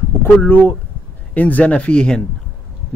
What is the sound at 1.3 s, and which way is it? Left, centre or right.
Speech, left.